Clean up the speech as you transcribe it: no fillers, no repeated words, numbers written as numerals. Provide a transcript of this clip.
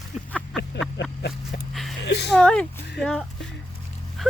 โอ้ยเดี๋ยว